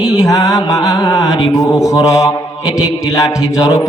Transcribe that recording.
ফিহা মারিবু উখরা, এটি একটি লাঠি জড়ো।